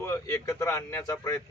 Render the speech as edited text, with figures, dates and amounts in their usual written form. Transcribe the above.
एकत्र आणण्याचा प्रयत्न.